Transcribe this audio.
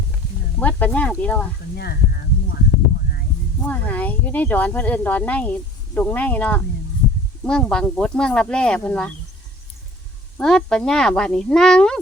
เบิดปัญญาติแล้วว่ะ ปัญญาหางัว งัวหาย งัวหายอยู่ในดอน เพิ่นเอิ้นดอนใน ดงในเนาะ แม่น เมืองบังบด เมืองลับแลเพิ่นว่า เบิดปัญญาบัดนี้นั่ง